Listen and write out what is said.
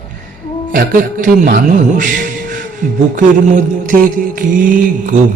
এক একটি মানুষ বুকের মধ্যে কি।